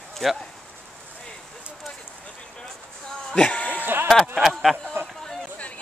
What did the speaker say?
Yep. Hey, this looks like it's slipping, Josh.